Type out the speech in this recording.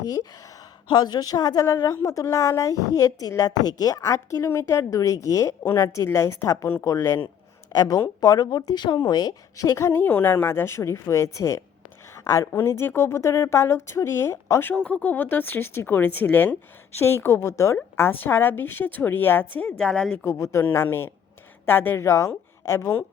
হজরত শাহজালাল রহমতুল্লাহ আলাইহির চিল্লা থেকে 8 কিলোমিটার দূরে গিয়ে ওনার চিল্লা স্থাপন করলেন এবং পরবর্তী সময়ে সেখানেই ওনার মাজার শরীফ হয়েছে। আর উনি যে কবুতরের পালক ছড়িয়ে অসংখ্য কবুতর সৃষ্টি করেছিলেন, সেই কবুতর আজ সারা বিশ্বে ছড়িয়ে আছে জালালি কবুতর নামে। তাদের রং এবং